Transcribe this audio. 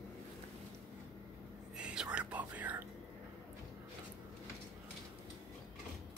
He's right above here.